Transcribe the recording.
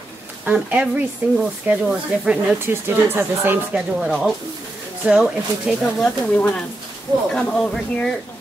Every single schedule is different. No two students have the same schedule at all. So if we take a look and we want to come over here.